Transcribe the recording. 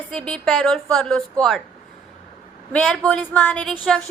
LCB, parole furlough squad. Mayor police મહાનિરીક્ષક.